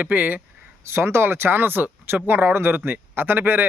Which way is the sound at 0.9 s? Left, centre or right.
Right.